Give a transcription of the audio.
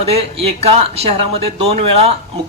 एका शहरामध्ये दोन वेळा.